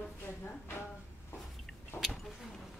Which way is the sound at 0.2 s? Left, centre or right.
Left.